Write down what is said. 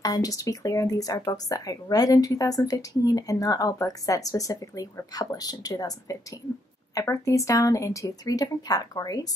And just to be clear, these are books that I read in 2015 and not all books that specifically were published in 2015. I broke these down into three different categories.